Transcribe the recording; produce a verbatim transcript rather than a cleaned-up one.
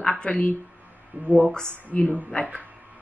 Actually works, you know, like.